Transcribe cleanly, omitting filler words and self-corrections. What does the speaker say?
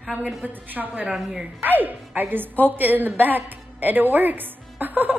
How I'm gonna put the chocolate on here. I just poked it in the back and it works.